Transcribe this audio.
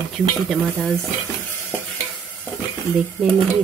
Juicy टमाटर्स देखने में ही।